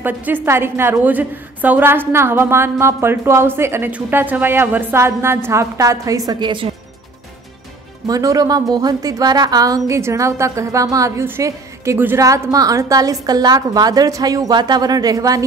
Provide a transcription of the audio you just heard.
25 તારીખના રોજ સૌરાષ્ટ્રના હવામાનમાં પલટો આવશે અને છૂટાછવાયા વરસાદના ઝાપટા થઈ શકે છે. મનોરમા મોહંતી દ્વારા આ અંગે જણાવતા કહેવામાં આવ્યું છે કે ગુજરાતમાં 48 કલાક વાદળછાયું વાતાવરણ રહેવાની.